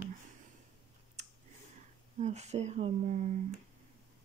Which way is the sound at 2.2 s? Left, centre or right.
Right.